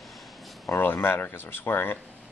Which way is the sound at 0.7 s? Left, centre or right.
Left.